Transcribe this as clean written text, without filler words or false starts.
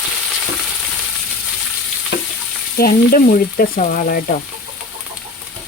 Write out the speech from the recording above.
2 മുഴുത്ത സവാള കേട്ടോ.